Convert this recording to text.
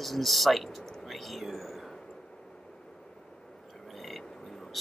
Is in sight right here. Alright, we will.